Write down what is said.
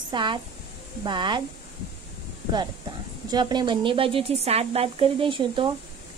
7 બાદ કરતા, જો આપણે બંને બાજુથી 7 બાદ કરી દઈશું તો.